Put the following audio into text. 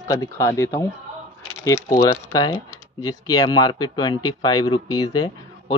का दिखा देता हूँ। ये कोरस का है जिसकी MRP 25 rupees है। और।